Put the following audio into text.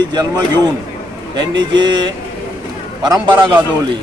जन्म घेऊन त्यांनी जे परंपरा गाजवली.